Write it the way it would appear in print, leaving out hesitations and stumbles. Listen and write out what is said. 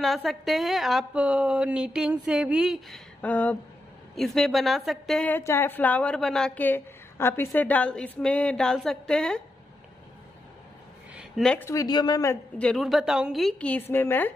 बना सकते हैं। आप नीटिंग से भी इसमें बना सकते हैं, चाहे फ्लावर बना के आप इसे इसमें डाल सकते हैं। नेक्स्ट वीडियो में मैं ज़रूर बताऊंगी कि इसमें मैं